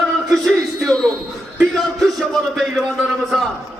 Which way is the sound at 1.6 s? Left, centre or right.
Centre.